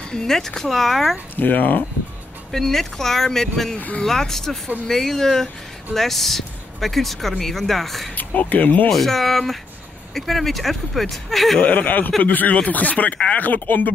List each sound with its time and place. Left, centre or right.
0.1 s speech: centre
1.3 s speech: left
2.5 s speech: centre
3.7 s speech: left
4.0 s speech: centre
8.1 s speech: left
8.9 s speech: centre
11.6 s speech: left